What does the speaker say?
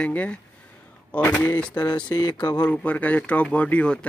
और ये इस तरह से ये कवर ऊपर का जो टॉप बॉडी होता